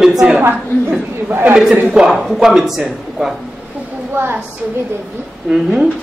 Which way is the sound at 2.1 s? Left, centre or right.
Centre.